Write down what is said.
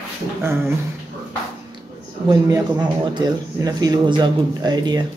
When mi a come a hotel, mi nuh feel it was a good idea.